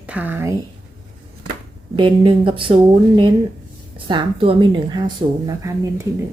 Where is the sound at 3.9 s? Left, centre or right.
Centre.